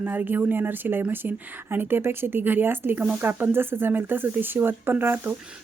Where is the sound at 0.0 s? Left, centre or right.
Right.